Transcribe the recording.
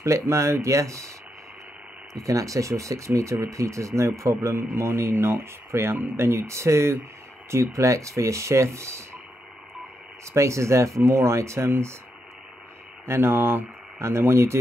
Split mode, yes. You can access your 6 meter repeaters, no problem. Moni, notch, preamp. Menu 2, duplex for your shifts. Spaces there for more items. NR, and then when you do